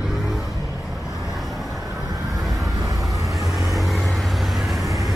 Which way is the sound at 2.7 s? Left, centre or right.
Right.